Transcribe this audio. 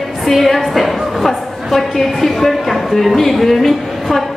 Sailor step, cross, rock et triple quart, demi, demi, rock.